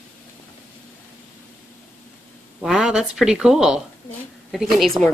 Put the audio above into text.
Wow, that's pretty cool. Yeah. I think it needs more